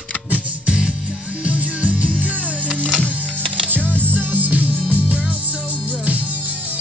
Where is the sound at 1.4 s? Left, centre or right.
Right.